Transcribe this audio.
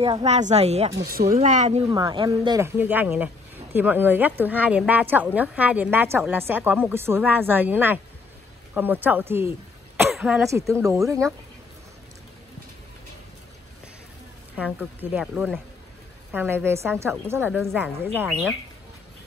Hoa dày ấy, một suối hoa như mà em đây này, như cái ảnh này này, thì mọi người ghép từ 2 đến 3 chậu nhá. 2 đến 3 chậu là sẽ có một cái suối hoa dày như thế này. Còn một chậu thì hoa nó chỉ tương đối thôi nhá. Hàng cực kỳ đẹp luôn này. Hàng này về sang chậu cũng rất là đơn giản dễ dàng nhá.